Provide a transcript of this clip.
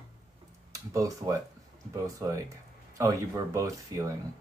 Both what? Both like, oh, you were both feeling.